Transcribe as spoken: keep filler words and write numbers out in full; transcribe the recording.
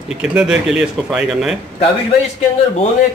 ये कितने देर के लिए इसको फ्राई करना है? काविश भाई, इसके अंदर बोन है।